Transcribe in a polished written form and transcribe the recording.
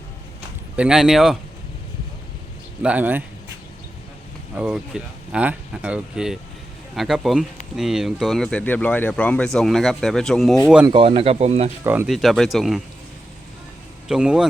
เป็นไงเนี่ย ได้ไหม โอเคอ่ะโอเค อ่ะครับผมนี่ลุงโตนก็เสร็จเรียบร้อยเดี๋ยวพร้อมไปส่งนะครับ แต่ไปส่งหมูอ้วนก่อนนะครับผมนะก่อนที่จะไปส่ง หมูอ้วน